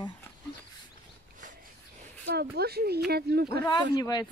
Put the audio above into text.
Папа, можно я одну картошку? Уравнивается.